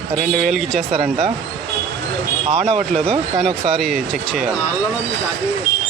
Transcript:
2000కి ఇచ్చేస్తారంట. On అవ్వట్లేదు కానీ ఒకసారి చెక్ చేయాలి.